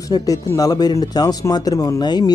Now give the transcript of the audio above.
చూసినట్టయితే 42 ఛానల్స్ మాత్రమే ఉన్నాయి.